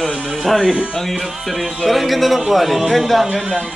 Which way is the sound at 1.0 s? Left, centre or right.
Centre.